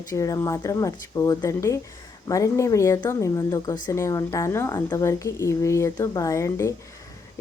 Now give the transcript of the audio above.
చేయడం మాత్రం మర్చిపోవద్దండి. మరిన్ని వీడియోతో మీ ముందుకు వస్తూనే ఉంటాను. అంతవరకు ఈ వీడియోతో బాయ్ అండి.